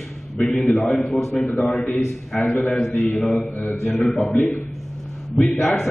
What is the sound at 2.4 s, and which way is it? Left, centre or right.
Speech, left.